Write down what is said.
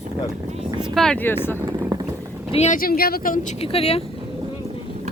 Süper. Süper diyorsun. Dünyacığım gel bakalım, çık yukarıya.